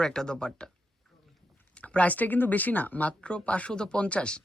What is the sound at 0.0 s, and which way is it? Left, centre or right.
Speech, centre.